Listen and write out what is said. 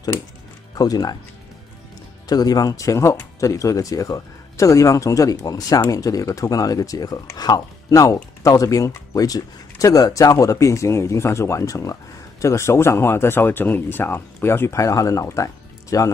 这里扣进来，这个地方前后这里做一个结合，这个地方从这里往下面，这里有个凸跟到的一个结合。好，那我到这边为止，这个家伙的变形已经算是完成了。这个手掌的话，再稍微整理一下啊，不要去拍到他的脑袋，只要能。